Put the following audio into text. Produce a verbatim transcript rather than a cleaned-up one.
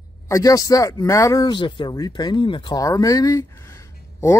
I guess that matters if they're repainting the car, maybe. Or